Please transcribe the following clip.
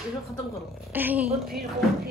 इसको खत्म करो। और फिर।